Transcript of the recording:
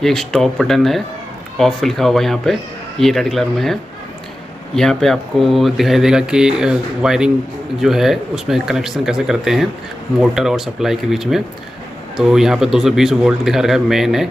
ये stop button है, of लिखा हुआ है यहाँ पे, ये रेड कलर में है। यहाँ पे आपको दिखाई देगा कि वायरिंग जो है उसमें कनेक्शन कैसे करते हैं मोटर और सप्लाई के बीच में। तो यहाँ पे 220 वोल्ट दिखा रखा है, मेन है।